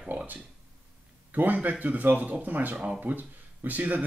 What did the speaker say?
Quality. Going back to the Velvet Optimizer output, we see that